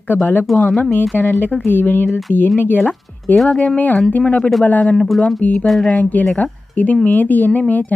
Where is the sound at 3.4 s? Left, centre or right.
Centre.